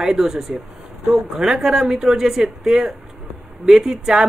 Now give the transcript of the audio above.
ફાયદો થશે. તો ઘણા ખરા મિત્રો જે છે તે 2થી 4.